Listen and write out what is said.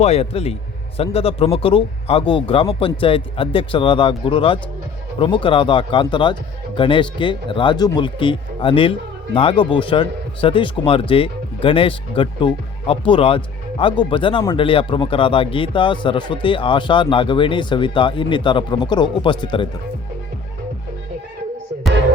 ಶೋಭಾಯಾತ್ರೆಯಲ್ಲಿ ಸಂಘದ ಪ್ರಮುಖರು ಹಾಗೂ ಗ್ರಾಮ ಪಂಚಾಯತ್ ಅಧ್ಯಕ್ಷರಾದ ಗುರುರಾಜ್, ಪ್ರಮುಖರಾದ ಕಾಂತರಾಜ್, ಗಣೇಶ್ ಕೆ, ರಾಜು ಮುಲ್ಕಿ, ಅನಿಲ್, ನಾಗಭೂಷಣ್, ಸತೀಶ್ ಕುಮಾರ್ ಜೆ, ಗಣೇಶ್ ಗಟ್ಟು, ಅಪ್ಪುರಾಜ್ ಹಾಗೂ ಭಜನಾ ಮಂಡಳಿಯ ಪ್ರಮುಖರಾದ ಗೀತಾ, ಸರಸ್ವತಿ, ಆಶಾ, ನಾಗವೇಣಿ, ಸವಿತಾ ಇನ್ನಿತರ ಪ್ರಮುಖರು ಉಪಸ್ಥಿತರಿದ್ದರು.